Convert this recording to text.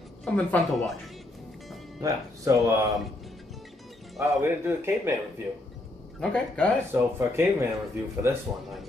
Something fun to watch. Yeah. So we didn't do a Caveman review. Okay, go ahead. So for a Caveman review for this one, I